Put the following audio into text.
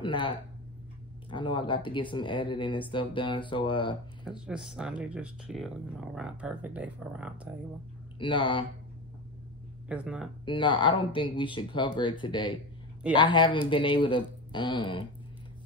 Not. I know I got to get some editing and stuff done, so it's just Sunday, just chill, you know, round perfect day for a round table. No. It's not. No, I don't think we should cover it today. Yeah. I haven't been able to.